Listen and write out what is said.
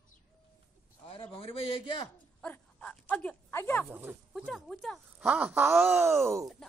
अरे भंवरी बाई है क्या? अरे, आ गया, आ गया। ऊंचा, ऊंचा, ऊंचा। हाँ, हाँ।